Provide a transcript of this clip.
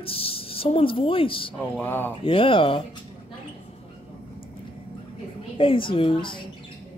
Someone's voice. Oh, wow. Yeah. Hey, Zeus.